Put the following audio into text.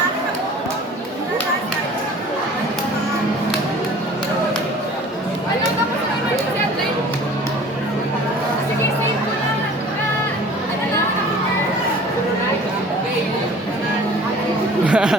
Ano, tapos na emergency hotline? Sige, save ko na. Ano lang.